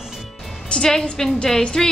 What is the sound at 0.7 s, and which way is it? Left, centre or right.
Music, left.